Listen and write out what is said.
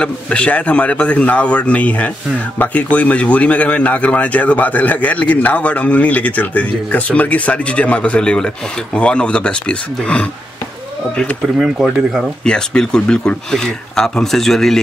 शायद हमारे पास एक ना वर्ड नहीं है, बाकी कोई मजबूरी में अगर हमें ना करवाना चाहे तो बात अलग है, लेकिन ना वर्ड हम नहीं लेके चलते जी। कस्टमर की सारी चीजें हमारे पास अवेलेबल है। One of the best piece. देखिए, और बिल्कुल प्रीमियम क्वालिटी दिखा रहा हूँ। यस, बिल्कुल बिल्कुल। देखिए। आप हमसे ज्वेलरी।